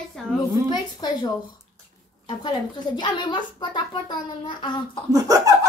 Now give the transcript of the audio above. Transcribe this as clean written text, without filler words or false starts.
Mais on fait pas exprès, genre. Après, la maîtresse a dit, ah, mais moi, je suis pas ta pote, hein, nana. Ah.